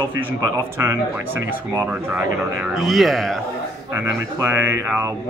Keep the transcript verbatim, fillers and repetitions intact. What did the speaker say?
Fusion, but off turn, like sending a Squamata or a Dragon or an Aerial. Yeah. And then we play our